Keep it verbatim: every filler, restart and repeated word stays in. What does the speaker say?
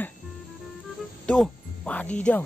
Tuh, wadidaw.